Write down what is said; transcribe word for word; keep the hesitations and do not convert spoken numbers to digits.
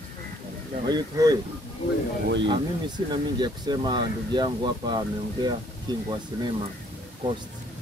Mayouth hoi. Ah, mimi sina mingi ya kusema, ndugu yangu hapa ameongea, King wa sinema Coast.